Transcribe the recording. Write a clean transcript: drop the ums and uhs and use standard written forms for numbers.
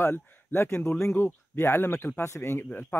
لكن دولينجو بيعلمك ال passive.